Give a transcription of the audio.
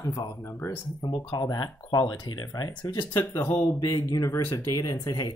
Involve numbers, and we'll call that qualitative, right? So we just took the whole big universe of data and said, hey,